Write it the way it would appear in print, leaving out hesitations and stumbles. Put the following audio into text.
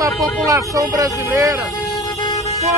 A população brasileira.